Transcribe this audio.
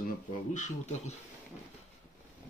Она повыше вот так вот.